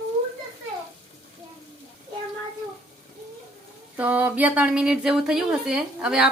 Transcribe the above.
તો 2-3 મિનિટ જેવું થયું હશે. હવે.